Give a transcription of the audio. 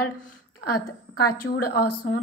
काचूड़ और सोंठ।